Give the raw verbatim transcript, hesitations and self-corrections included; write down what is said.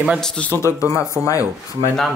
Maar het stond ook bij mij, voor mij op. Voor mijn naam.